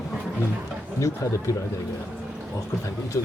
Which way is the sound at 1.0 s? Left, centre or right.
Left.